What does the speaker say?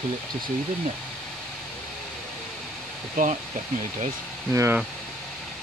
Eucalyptus-y, doesn't it? The bark definitely does. Yeah.